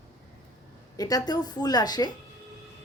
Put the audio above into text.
এটাতেও ফুল আসে।